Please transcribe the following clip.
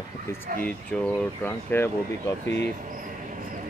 इसकी जो ट्रंक है वो भी काफ़ी।